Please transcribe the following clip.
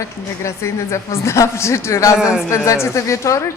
Integracyjny, zapoznawczy, czy razem spędzacie te wieczory?